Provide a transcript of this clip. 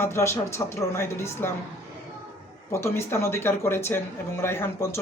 মাদ্রাসার ছাত্র নাহিদুল ইসলাম প্রথম স্থান অধিকার করেছেন এবং রায়হান পঞ্চম।